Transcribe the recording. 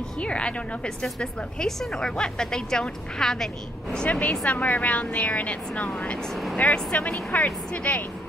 Here, I don't know if it's just this location or what, but they don't have any. Should be somewhere around there and it's not. There are so many carts today.